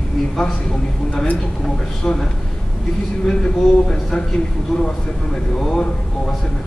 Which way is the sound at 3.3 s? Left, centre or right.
Centre.